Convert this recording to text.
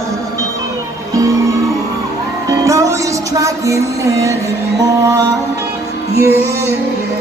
No use trying anymore. Yeah.